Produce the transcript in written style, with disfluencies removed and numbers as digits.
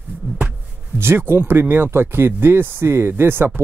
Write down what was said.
De comprimento aqui desse apoio.